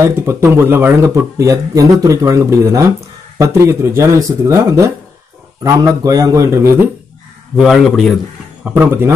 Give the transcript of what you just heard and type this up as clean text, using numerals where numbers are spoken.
2019 வழங்கப்பட்டு எந்த துறைக்கு வழங்கப்படுகிறதுனா பத்திரிகை துறை, ஜேர்னலிசத்துக்கு தான் அந்த ராம்நாத் கோயங்கா என்ற விருது வழங்கப்படுகிறது. அப்புறம் பார்த்தீங்கன்னா